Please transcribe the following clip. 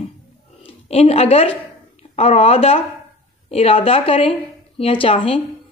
इन अगर, अरादा इरादा करें या चाहें।